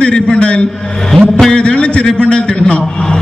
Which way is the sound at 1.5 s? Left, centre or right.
Left.